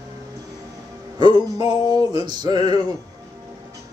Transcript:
Who more than sail.